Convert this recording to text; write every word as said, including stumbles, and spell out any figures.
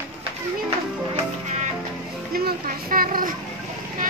Ini mau pasar. Ini mau pasar.